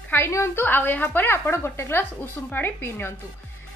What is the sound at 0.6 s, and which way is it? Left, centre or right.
A woman's voice, left.